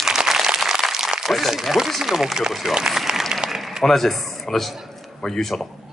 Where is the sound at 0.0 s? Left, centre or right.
Centre.